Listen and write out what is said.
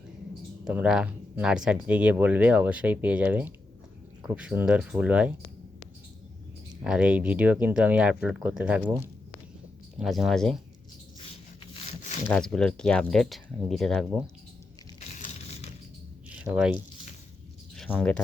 তোমরা নার্সারিতে গিয়ে বলবে, অবশ্যই পেয়ে যাবে। খুব সুন্দর ফুল হয়। আর এই ভিডিও কিন্তু আমি আপলোড করতে থাকবো মাঝে মাঝে, গাছগুলোর কি আপডেট আমি দিতে থাকবো। সবাই সঙ্গে।